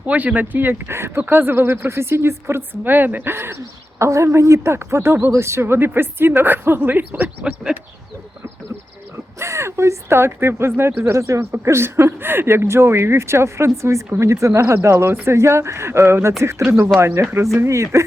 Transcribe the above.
Схожі на ті, як показували професійні спортсмени. Але мені так подобалось, що вони постійно хвалили мене. Ось так, типу, знаєте, зараз я вам покажу, як Джоуі вивчав французьку, мені це нагадало. Це я на цих тренуваннях, розумієте?